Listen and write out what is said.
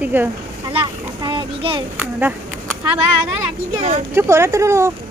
Tiga. Salah, tak tiga. Ha, dah. Sabar, tak nak tiga. Cukup dah tu dulu.